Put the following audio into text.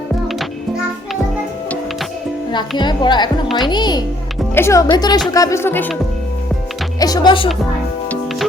রাখি ম্যামের পড়া এখনো হয়নি। এসো ভেতরে এসো, কাব্যশ্লোক এসো, এসো বসো।